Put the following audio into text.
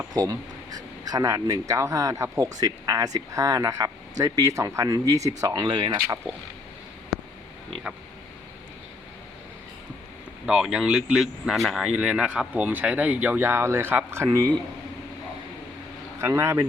ผม ขนาด 195/60 R15 นะครับ ได้ปี 2022 เลยนะครับผม นี่ครับ ดอกยังลึกๆ หนาๆ อยู่เลยนะครับผมใช้ได้อีกยาวๆเลยครับ คันนี้ ข้างหน้าเป็น